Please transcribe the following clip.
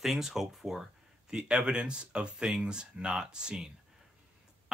Things hoped for, the evidence of things not seen.